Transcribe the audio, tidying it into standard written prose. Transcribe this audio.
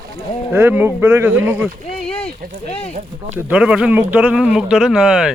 এই মুখ বেড়ে গেছে, মুখ ধরে বসেন, মুখ ধরে, মুখ ধরে নাই।